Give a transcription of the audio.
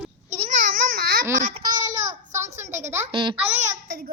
ఇది మా అమ్మమ్మ పాతకాలంలో సాంగ్స్ ఉంటాయి కదా, అదే చెప్తుంది.